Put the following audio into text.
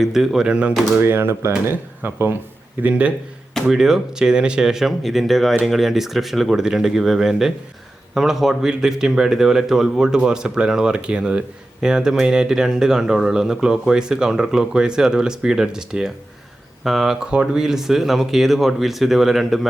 ഇത് ഒരെണ്ണം give away ആണ് പ്ലാന്. അപ്പം ഇതിന്റെ വീഡിയോ ചെയ്തതിന് ശേഷം ഇതിന്റെ കാര്യങ്ങൾ ഞാൻ ഡിസ്ക്രിപ്ഷനിൽ കൊടുത്തിട്ടുണ്ട് ഗിവ് അവേന്റെ. നമ്മൾ hot wheel drifting pad ഇതേപോലെ 12 വോൾട്ട് പവർ സപ്ലൈയാണ് വർക്ക് ചെയ്യുന്നത്. ഇതിനകത്ത് മെയിനായിട്ട് രണ്ട് കൺട്രോളുകൾ, ഒന്ന് clock vice, counter clock vice, അതുപോലെ സ്പീഡ് അഡ്ജസ്റ്റ് ചെയ്യുക. ഹോട്ട് വീൽസ് നമുക്ക് ഏത് ഹോട്ട് വീൽസ് ഇതേപോലെ രണ്ട്.